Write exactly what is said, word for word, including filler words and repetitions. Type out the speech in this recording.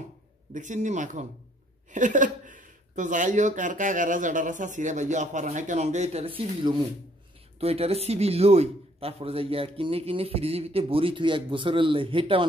দেখছেন নি মাখন? তো যাই হোক, আর কাকারা জাডারা চাষিরা ভাইয়া আফার হাই কেন এটারে সিবি লমু, তো এটারে সিবি লই তারপরে যাইয়া কিনে কিনে ফ্রিজে ভিতরে বড়ি থুই এক বছরের লাই হেটা।